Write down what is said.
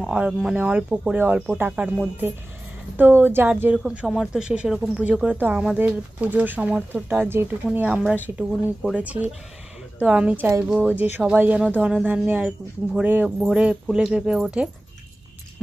মানে অল্প করে অল্প টাকার মধ্যে। তো যার যেরকম সামর্থ্য সে সেরকম পুজো করে। তো আমাদের পুজোর সামর্থ্যটা যেটুকুনি আমরা সেটুকুনি করেছি। তো আমি চাইবো যে সবাই যেন ধনধান্যে আর ভরে ভরে ফুলে ফেঁপে ওঠে।